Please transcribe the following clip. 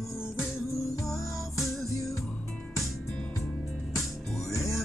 In love with you. Whatever.